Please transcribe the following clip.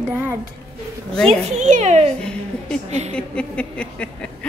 Dad. Where? He's here.